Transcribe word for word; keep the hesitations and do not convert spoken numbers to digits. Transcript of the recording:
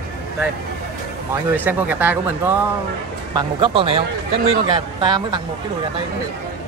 Đây, mọi người xem con gà ta của mình có bằng một góc con này không? Chắc nguyên con gà ta mới bằng một cái đùi gà tây mới được.